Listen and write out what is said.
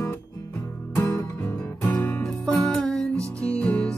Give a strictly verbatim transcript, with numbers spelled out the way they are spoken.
The finest tears.